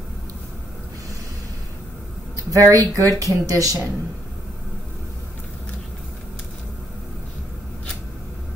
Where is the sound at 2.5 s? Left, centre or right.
Right.